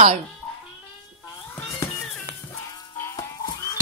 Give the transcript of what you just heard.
No.